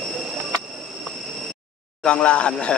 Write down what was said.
Con la hành.